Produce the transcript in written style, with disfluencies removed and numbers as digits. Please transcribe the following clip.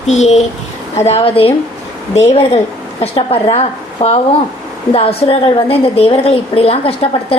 அதாவது தேவர்கள் கஷ்டப்படுறா பாவம், இந்த அசுரர்கள் வந்து இந்த தேவர்கள் இப்படிலாம் கஷ்டப்படுத்துகிறாங்க.